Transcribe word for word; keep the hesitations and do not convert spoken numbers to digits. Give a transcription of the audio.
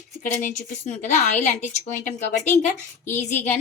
ఇక్కడ నేను చూపిస్తున్నాను కదా, ఆయిల్ అంటించుకుంటాం కాబట్టి ఇంకా ఈజీగానే.